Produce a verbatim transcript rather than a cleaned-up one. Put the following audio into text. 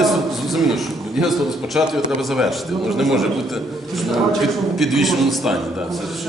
Зрозуміло, що будівництво розпочати, його треба завершити. Воно ж не може бути, ну, в під- підвішеному стані. Да, це ж.